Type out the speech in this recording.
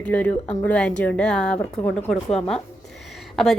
വീട്ടിലൊരു അങ്കിളും ആൻറ്റിയും ഉണ്ട്, അവർക്ക് കൊണ്ട് കൊടുക്കും അമ്മ. അപ്പോൾ.